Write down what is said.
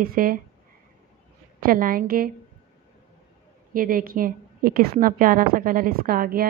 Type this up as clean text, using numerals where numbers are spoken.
इसे चलाएंगे। ये देखिए, ये कितना प्यारा सा कलर इसका आ गया।